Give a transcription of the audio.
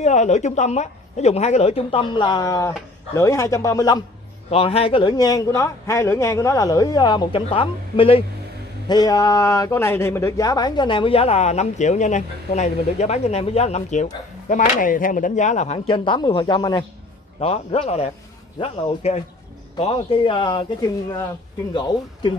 Lưỡi trung tâm á, nó dùng hai cái lưỡi trung tâm là lưỡi 235, còn hai cái lưỡi ngang của nó, hai lưỡi ngang của nó là lưỡi 180 mm. Thì con này thì mình được giá bán cho anh em với giá là 5 triệu nha anh em. Con này thì mình được giá bán cho anh em với giá là 5 triệu. Cái máy này theo mình đánh giá là khoảng trên 80% anh em. Đó, rất là đẹp, rất là ok. Có cái chân gỗ, chân.